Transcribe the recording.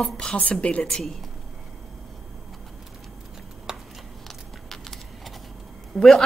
Of possibility. Will